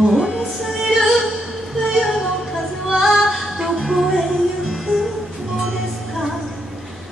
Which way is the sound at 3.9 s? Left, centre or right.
Centre.